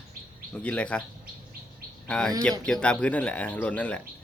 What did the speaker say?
หนูกินอะไรคะ เก็บตามพื้นนั่นแหละหล่นนั่นแหละ